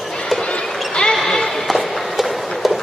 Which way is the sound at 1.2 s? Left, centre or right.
Centre.